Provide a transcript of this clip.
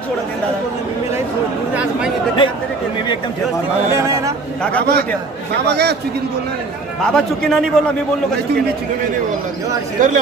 सोडत नाही दादा. नाही, तुम्ही बी एकदम ठेपा. काका, तुम्ही ठेपा. बाबा काय चुकीन बोलणार? बाबा चुकीनं नाही बोलला, मी बोललो का चुकीनं? तुम्ही चुकीने नाही बोलला.